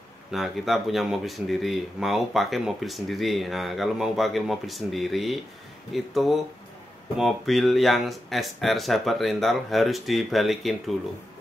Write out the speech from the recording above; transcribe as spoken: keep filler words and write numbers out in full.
Nah, kita punya mobil sendiri, mau pakai mobil sendiri. Nah, kalau mau pakai mobil sendiri, itu mobil yang S R Sahabat Rental harus dibalikin dulu.